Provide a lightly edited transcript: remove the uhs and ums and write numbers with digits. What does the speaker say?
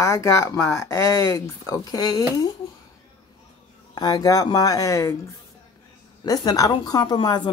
I got my eggs, okay? I got my eggs. Listen, I don't compromise on